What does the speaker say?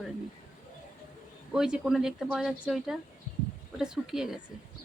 ওই যে কোণে দেখতে পাওয়া যাচ্ছে ওইটা, ওটা শুকিয়ে গেছে।